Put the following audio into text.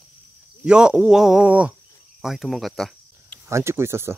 야, 우와, 아이, 도망갔다. 안 찍고 있었어.